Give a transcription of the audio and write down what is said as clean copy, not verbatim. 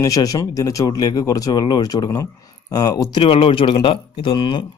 അതിനുശേഷം ഇതിന്റെ ചുവട്ടിലേക്ക് കുറച്ച് വെള്ളം ഒഴിച്ചു കൊടുക്കണം. ഒത്തിരി വെള്ളം ഒഴിച്ചു കൊടുക്കണ്ട, ഇതൊന്ന്.